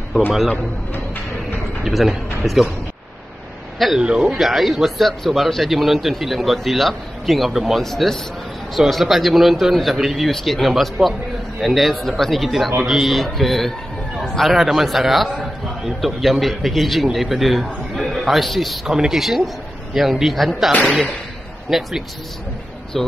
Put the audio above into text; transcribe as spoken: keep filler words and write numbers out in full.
Sampai malam. Jumpa sana. Let's go. Hello guys, what's up? So baru saja menonton filem Godzilla King of the Monsters. So selepas je menonton, saya review sikit dengan Buzzpop. And then selepas ni kita nak pergi ke arah Damansara untuk pergi ambil packaging daripada Arsis Communications yang dihantar oleh Netflix. So.